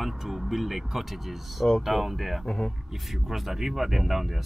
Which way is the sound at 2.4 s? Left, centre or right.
Centre.